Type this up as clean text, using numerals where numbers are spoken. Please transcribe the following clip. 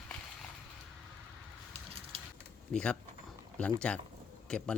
นี่ครับ หลังจากเก็บมา